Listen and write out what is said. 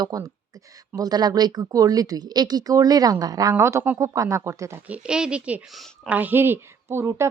তখন বলতে লাগলো, এ কী করলি তুই, এ কী করলি রাঙ্গা? রাঙ্গাও তখন খুব কান্না করতে থাকে। এইদিকে আহিরি পুরোটা।